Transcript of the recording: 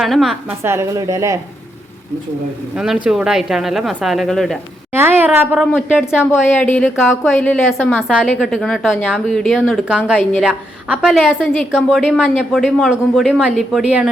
ആണ് മസാലകൾ ഇടുക അല്ലേ? ഒന്നാണ് ചൂടായിട്ടാണല്ലോ മസാലകൾ ഇടുക. ഞാൻ ഏറാപ്പുറം മുറ്റടിച്ചാൻ പോയ അടിയിൽ കാക്കു അതിൽ ലേസം മസാല ഇട്ടിക്കണം കേട്ടോ. ഞാൻ വീഡിയോ ഒന്നും എടുക്കാൻ കഴിഞ്ഞില്ല. അപ്പം ലേസം ചിക്കൻ പൊടിയും മഞ്ഞപ്പൊടിയും മുളകും പൊടിയും മല്ലിപ്പൊടിയാണ്.